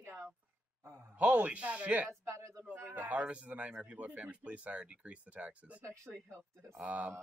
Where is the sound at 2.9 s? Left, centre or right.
Right.